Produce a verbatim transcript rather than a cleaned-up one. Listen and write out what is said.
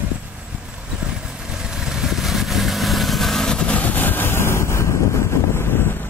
(no speech)